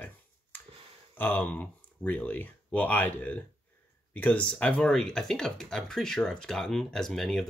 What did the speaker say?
Really? Well, I did. Because I'm pretty sure I've gotten as many of